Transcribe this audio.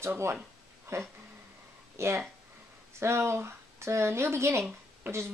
Episode 1. Yeah. So, it's a new beginning, which is